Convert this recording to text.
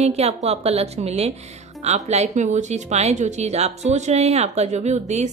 हैं कि आपको आपका लक्ष्य मिले, आप लाइफ में वो चीज़ पाएँ जो चीज़ आप सोच रहे हैं, आपका जो भी उद्देश्य।